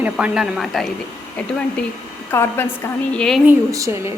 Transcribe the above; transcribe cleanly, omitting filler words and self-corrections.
పండు అనమాట ఇది. ఎటువంటి కార్బన్స్ కానీ ఏమీ యూజ్ చేయలేదు.